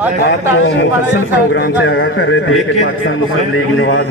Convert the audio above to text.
आपको मुफस्सल प्रोग्राम से आगाह कर रहे थे कि पाकिस्तान मुस्लिम लीग नवाज।